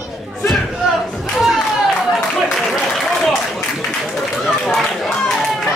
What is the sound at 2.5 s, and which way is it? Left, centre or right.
Applause, centre.